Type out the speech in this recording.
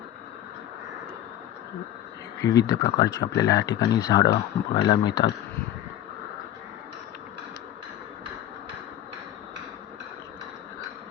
विविध प्रकारची आपल्याला या ठिकाणी झाडं बघायला मिळतात.